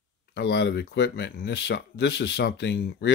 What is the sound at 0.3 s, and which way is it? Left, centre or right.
Speech, left.